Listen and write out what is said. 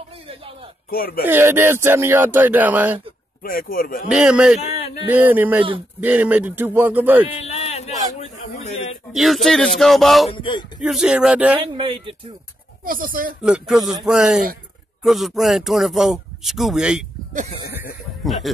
Quarterback. Yeah, he did 70-yard touchdown, man. Playing quarterback. Then he made the 2-point conversion. You see the scoreboard? You see it right there? And made the two. What's that saying? Look, Crystal Spring 24, Scooby 8.